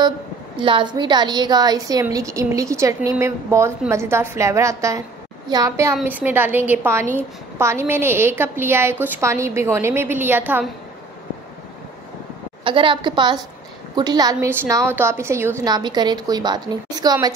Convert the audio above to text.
लाजमी डालिएगा, इससे इमली की चटनी में बहुत मज़ेदार फ्लेवर आता है। यहाँ पे हम इसमें डालेंगे पानी। पानी मैंने 1 कप लिया है, कुछ पानी भिगोने में भी लिया था। अगर आपके पास कुटी लाल मिर्च ना हो तो आप इसे यूज़ ना भी करें तो कोई बात नहीं। इसको हम।